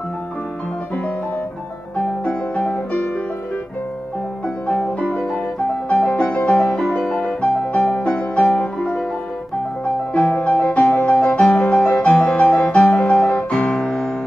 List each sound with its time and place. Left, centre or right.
2.2 s music: left
4.6 s music: centre
6.0 s music: left
6.5 s music: centre
10.3 s music: centre
10.6 s music: left
11.6 s music: left
12.0 s music: centre
12.9 s music: left
13.5 s music: centre